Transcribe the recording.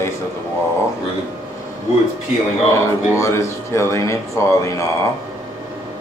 Base of the wall. Where the wood's peeling off. Where the wood is peeling and falling off.